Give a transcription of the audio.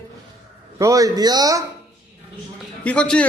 কই দিয়া, কি করছিস?